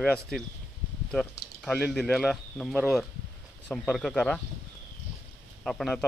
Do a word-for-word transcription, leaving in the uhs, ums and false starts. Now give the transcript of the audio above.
हवे असतील तर खालील दिलेल्या नंबरवर संपर्क करा. आपण आता.